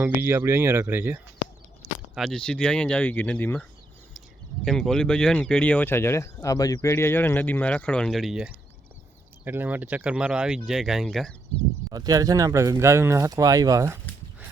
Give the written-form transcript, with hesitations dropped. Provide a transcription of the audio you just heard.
બીજી આપણી અહીંયા રખડે છે. આજે સીધી અહીંયા જ આવી ગઈ નદીમાં. કેમ કે ઓલી બાજુ છે ને પેડિયા ઓછા જડે, આ બાજુ પેડિયા જડે, નદીમાં રખડવાનું જડી જાય, એટલે માટે ચક્કર મારવા આવી જ જાય ગાય ગા. અત્યારે છે ને આપણે ગાયોને હાંકવા આવ્યા.